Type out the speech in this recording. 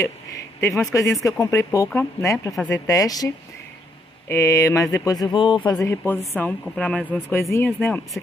Teve umas coisinhas que eu comprei pouca, né, pra fazer teste. Mas depois eu vou fazer reposição, comprar mais umas coisinhas, né? Isso